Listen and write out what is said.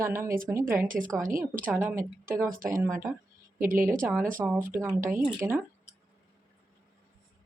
అన్నం వేసుకుని గ్రైండ్ చేసుకోవాలి. అప్పుడు చాలా మెత్తగా వస్తాయి అన్నమాట ఇడ్లీలు, చాలా సాఫ్ట్గా ఉంటాయి. ఓకేనా?